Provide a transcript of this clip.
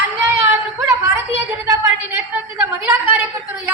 ಅನ್ಯಾಯ ಆದ್ರೂ ಕೂಡ ಭಾರತೀಯ ಜನತಾ ಪಾರ್ಟಿ ನೇತೃತ್ವದ ಮಹಿಳಾ ಕಾರ್ಯಕರ್ತರು.